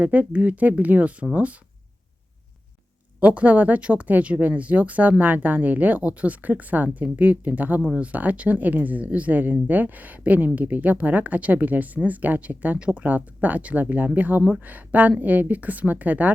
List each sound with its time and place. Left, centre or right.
0.0 s speech: right
3.2 s speech: right
7.8 s speech: centre